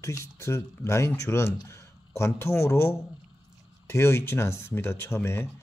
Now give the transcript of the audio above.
트위스트 라인 줄은 관통으로 되어 있지는 않습니다. 처음에.